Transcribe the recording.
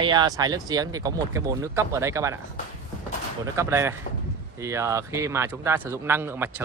Xài nước giếng thì có một cái bồn nước cấp ở đây các bạn ạ. Bồn nước cấp ở đây này. Thì khi mà chúng ta sử dụng năng lượng mặt trời.